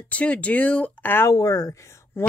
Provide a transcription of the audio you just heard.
To do hour.